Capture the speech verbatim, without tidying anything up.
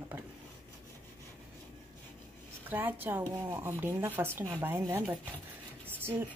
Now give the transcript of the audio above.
Scratch ஆகும் அப்படின்னு தான் ஃபஸ்ட்டு நான் பயந்தேன். But still.